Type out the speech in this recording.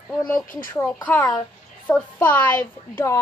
Remote control car for $5.